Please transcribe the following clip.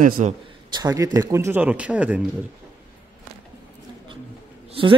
에서 차기 대권 주자로 키워야 됩니다.